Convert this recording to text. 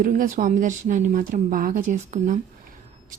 ఎదురుగా స్వామి దర్శనాన్ని మాత్రం బాగా చేసుకున్నాం.